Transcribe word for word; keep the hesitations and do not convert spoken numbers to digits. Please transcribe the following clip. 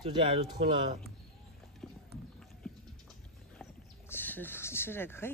就这样就吞了。吃吃这可以。